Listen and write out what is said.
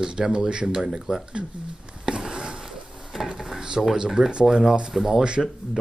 Demolition by neglect. So is a brick falling off, demolish it?